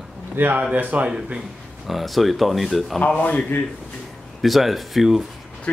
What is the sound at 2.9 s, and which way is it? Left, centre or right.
Speech, left.